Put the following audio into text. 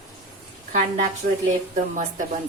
ખાંડ નાખશું એટલે એકદમ મસ્ત બનશે.